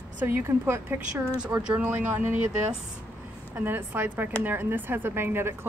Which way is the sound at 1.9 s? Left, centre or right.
Right.